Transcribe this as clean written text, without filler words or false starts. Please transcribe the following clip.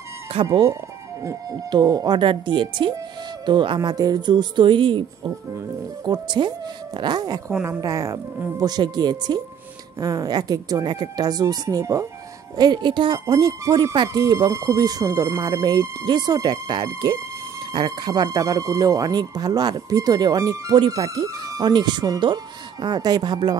খাবো, তো অর্ডার দিয়েছি। তো আমাদের জুস তৈরি করছে তারা। এখন আমরা বসে গিয়েছি, এক একজন এক একটা জুস নেব। এটা অনেক পরিপাটি এবং খুবই সুন্দর মারমেইড রিসোর্ট একটা আর কি। আর খাবার দাবারগুলো অনেক ভালো, আর ভিতরে অনেক পরিপাটি, অনেক সুন্দর। তাই ভাবলাম।